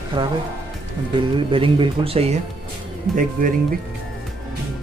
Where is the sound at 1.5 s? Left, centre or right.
Right.